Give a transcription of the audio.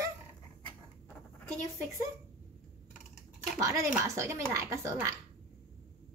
Can you fix it? Chắc mở ra đi, mở sửa cho mi lại, có sửa lại.